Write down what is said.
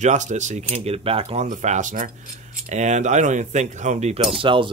Adjust it so you can't get it back on the fastener. And I don't even think Home Depot sells